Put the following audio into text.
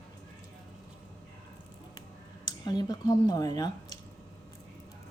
อันนี้ผักหอมหน่อยเนาะ